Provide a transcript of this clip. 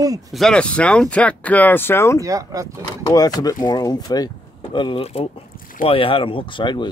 Is that a Soundtec sound? Yeah. That's it. Oh, that's a bit more oomph, eh? Oh, well, you had them hooked sideways.